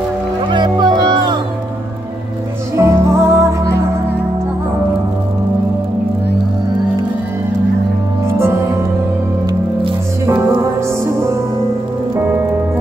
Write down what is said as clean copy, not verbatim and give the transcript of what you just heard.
너무 예뻐요. 다시 허락한다면 그대 다시 볼 수.